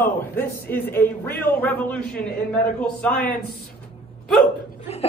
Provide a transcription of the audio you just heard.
This is a real revolution in medical science. Poop!